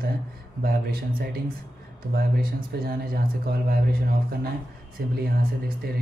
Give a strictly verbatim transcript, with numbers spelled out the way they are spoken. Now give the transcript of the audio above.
है vibration settings. तो vibrations पे जाना है, जहाँ से call vibration of करना है। सिंपली यहाँ से देखते।